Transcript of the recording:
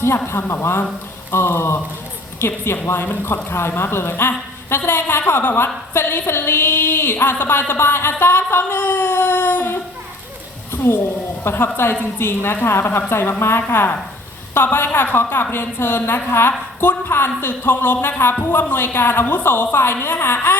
อยากทำแบบว่า เออเก็บเสียงไว้มันผ่อนคลายมากเลยอ่ะนักแสดงคะขอแบบว่า friendly friendly อ่ะสบายสบายอ่ะ3 2 1โหประทับใจจริง ๆนะคะ ประทับใจมากๆค่ะ ต่อไปค่ะขอกราบเรียนเชิญนะคะ คุณผ่านศึกธงลบนะคะ ผู้อำนวยการอาวุโสฝ่ายเนื้อหา